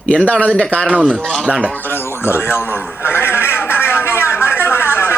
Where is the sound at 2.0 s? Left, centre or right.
Left.